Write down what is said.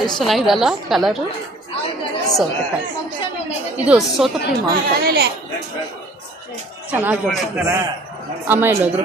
ಎಷ್ಟು ಚೆನ್ನಾಗಿದೆ ಅಲ್ಲ ಕಲರು ಸೌತೆಕಾಯಿ. ಇದು ಸೋತಪುರಿ ಮಾವಿನಕಾಯಿ ಚೆನ್ನಾಗಿ ಜೋಡಿಸಿದ್ದಾರೆ. ಅಮ್ಮ ಎಲ್ಲೋದ್ರು?